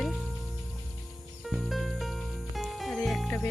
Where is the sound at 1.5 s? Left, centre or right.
Centre.